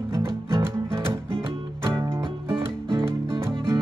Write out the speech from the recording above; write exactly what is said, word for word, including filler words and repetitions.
(no speech)